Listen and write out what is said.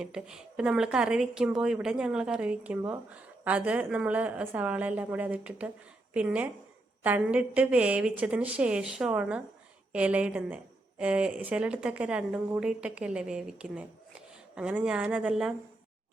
ഇപ്പം നമ്മൾ കറി വെക്കുമ്പോൾ, ഇവിടെ ഞങ്ങൾ കറി വെക്കുമ്പോൾ അത് നമ്മൾ സവാള എല്ലാം കൂടി അതിട്ടിട്ട് പിന്നെ തണ്ടിട്ട് വേവിച്ചതിന് ശേഷമാണ് ഇലയിടുന്നത്. ചിലയിടത്തൊക്കെ രണ്ടും കൂടി ഇട്ടൊക്കെയല്ലേ വേവിക്കുന്നത്. അങ്ങനെ ഞാനതെല്ലാം.